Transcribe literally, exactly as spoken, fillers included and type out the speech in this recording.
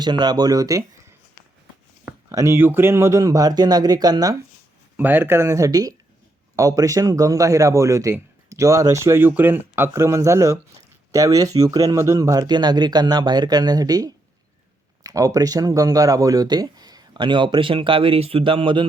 राबवले होते. आणि युक्रेनमधून भारतीय नागरिकांना बाहेर करण्यासाठी ऑपरेशन गंगा हे राबवले होते. जेव्हा रशिया युक्रेन आक्रमण झालं, त्यावेळेस युक्रेनमधून भारतीय नागरिकांना बाहेर करण्यासाठी ऑपरेशन गंगा राबवले होते. आणि ऑपरेशन कावेरी सुदानमधून.